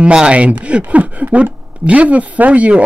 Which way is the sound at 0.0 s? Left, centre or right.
Centre.